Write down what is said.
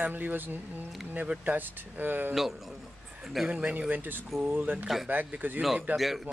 Family was never touched. No. Even when you went to school and come back, because you lived up.